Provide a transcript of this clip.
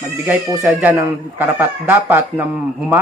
Magbigay po siya dyan ng karapat-dapat na.